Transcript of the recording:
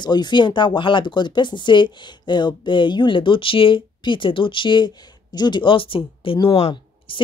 Or you fit enter wahala because the person say Yul Edochie, Pete Edochie, Judy Austin, they know am.